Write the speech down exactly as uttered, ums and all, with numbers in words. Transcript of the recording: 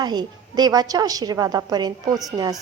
आहे. देवाच्या आशीर्वादापर्यंत पोहोचण्यास.